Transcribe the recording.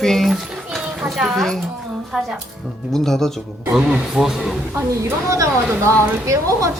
핑. 가자. 응, 가자. 응, 문 닫아줘 그거. 얼굴 부었어. 아니, 일어나자마자 나를 깨워가지고.